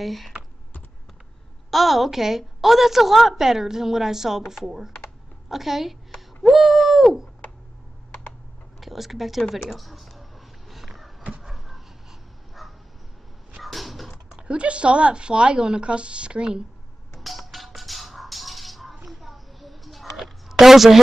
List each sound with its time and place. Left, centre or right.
0.0 s a woman's voice: centre
1.7 s a woman's voice: centre
5.5 s owl: centre
8.3 s computer keyboard: centre
9.8 s speech: centre
10.7 s a sound: centre
11.4 s dog: centre
13.6 s a sound: centre
14.3 s speech: right
17.2 s music: centre
19.0 s a sound: centre